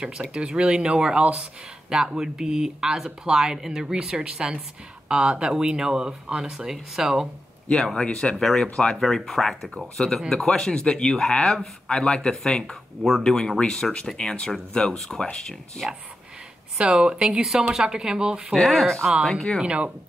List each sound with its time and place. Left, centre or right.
0.3 s speech: centre
7.7 s speech: centre
15.8 s speech: centre
16.7 s speech: centre
18.5 s speech: centre
19.6 s speech: right